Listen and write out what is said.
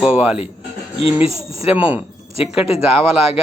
కోవాలి. ఈ మిశ్రమం చిక్కటి జావలాగా.